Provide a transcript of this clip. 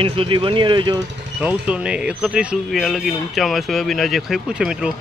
સુધી બની રહેજો. 931 રૂપિયા લગીને ઊંચામાં સોયાબીન આજે ખઈપ્યું છે મિત્રો.